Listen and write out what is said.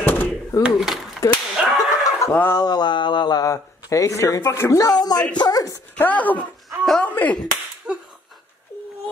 Ooh, good. La la la la la. Hey, stranger. No, my purse! Help! Help me!